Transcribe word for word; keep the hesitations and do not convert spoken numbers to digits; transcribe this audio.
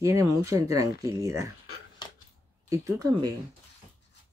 Tiene mucha intranquilidad. Y tú también.